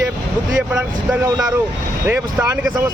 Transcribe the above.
బుద్ధి చెప్పడానికి సిద్ధంగా ఉన్నారు. రేపు స్థానిక సంస్థ.